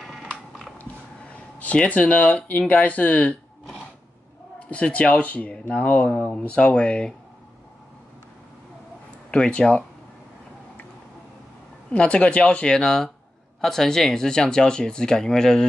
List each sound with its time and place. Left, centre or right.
0.0 s a sound: centre
1.3 s speech: left
4.6 s speech: left
9.3 s speech: centre
11.9 s speech: left